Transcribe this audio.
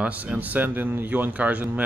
Us and sending your encouraging.